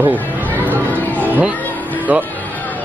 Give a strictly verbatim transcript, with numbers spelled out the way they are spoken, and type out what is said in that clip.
Oh. Hmm. Oh.